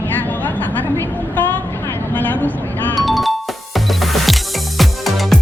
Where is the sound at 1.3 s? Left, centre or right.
Left.